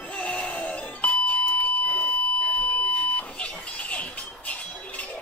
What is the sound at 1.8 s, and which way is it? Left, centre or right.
Buzzer, left.